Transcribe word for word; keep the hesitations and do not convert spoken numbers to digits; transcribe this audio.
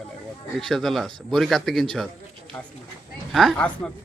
রিক্সা চালাস। বড়ি কাটতে কিনছ? হ্যাঁ।